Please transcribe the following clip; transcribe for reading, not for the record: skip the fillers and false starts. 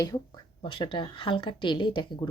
যাই হোক, মশলাটা হালকা টেলে এটাকে গুঁড়ো।